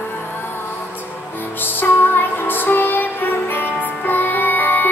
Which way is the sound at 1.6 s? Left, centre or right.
Left.